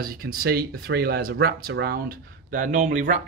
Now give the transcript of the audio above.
As you can see, the three layers are wrapped around. They're normally wrapped